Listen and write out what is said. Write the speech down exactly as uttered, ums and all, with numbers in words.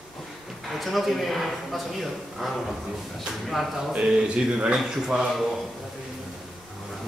Esto no tiene más sonido. Ah, no, no, no. Altavoz. Eh, sí, tendrá que enchufar algo.